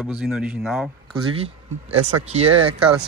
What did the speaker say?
A buzina original. Inclusive, essa aqui é, cara,